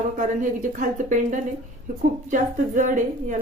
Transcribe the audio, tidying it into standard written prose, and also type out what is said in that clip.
कारण हे जे खालचं पेंडन आहे हे खूप जास्त जड आहे. याला.